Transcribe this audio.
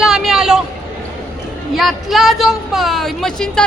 आम्ही आलो. यातला जो मशीनचा.